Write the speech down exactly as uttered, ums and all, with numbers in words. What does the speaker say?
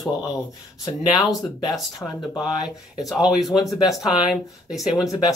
Well own. So now's the best time to buy. It's always, when's the best time? They say, when's the best